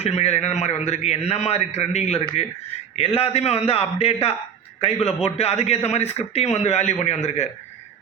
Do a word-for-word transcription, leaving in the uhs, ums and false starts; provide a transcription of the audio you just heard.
மீடியாவில் என்னென்ன மாதிரி வந்திருக்கு, என்ன மாதிரி ட்ரெண்டிங்கில் இருக்குது, எல்லாத்தையுமே வந்து அப்டேட்டாக கைக்குள்ளே போட்டு அதுக்கேற்ற மாதிரி ஸ்கிரிப்டையும் வந்து வேல்யூ பண்ணி வந்திருக்காரு.